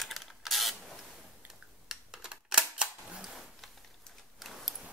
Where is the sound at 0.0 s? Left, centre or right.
Centre.